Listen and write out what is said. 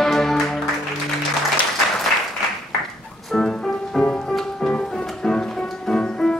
(no speech)